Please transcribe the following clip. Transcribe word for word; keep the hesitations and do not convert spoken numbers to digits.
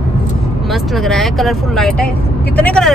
मस्त लग रहा है, कलरफुल लाइट है। कितने कलर?